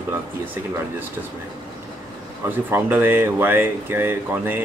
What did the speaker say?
बनाती है, second largest इसमें। और इसके फाउंडर है हुआई, क्या है, कौन है?